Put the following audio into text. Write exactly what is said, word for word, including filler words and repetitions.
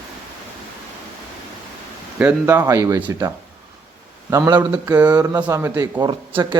എന്താ ഹൈവേ വെച്ചിട്ടാ നമ്മളവിടുന്ന് കയറുന്ന സമയത്ത് കുറച്ചൊക്കെ.